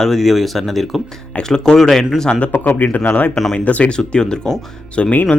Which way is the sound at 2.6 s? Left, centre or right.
Left.